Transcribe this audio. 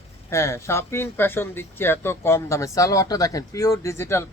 হ্যাঁ, শাফিন ফ্যাশন দিচ্ছে এত কম দামে। সালোয়ারটা দেখেন, পিওর ডিজিটাল।